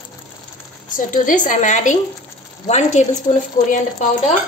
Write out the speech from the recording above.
So to this I'm adding 1 tablespoon of coriander powder.